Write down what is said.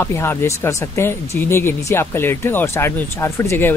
आप यहाँ एडजस्ट कर सकते हैं। जीने के नीचे आपका लेटरिन और साइड में 4 फीट जगह।